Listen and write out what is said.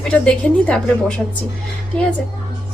এটা দেখে নিই, তারপরে বসাচ্ছি, ঠিক আছে।